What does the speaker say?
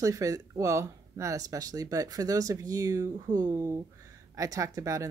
For, well, not especially, but for those of you who I talked about in